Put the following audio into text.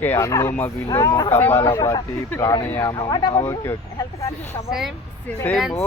Okay, Anuloma Viloma, Kapalbhati, pranayama. Okay. Health conscious. Same. Same.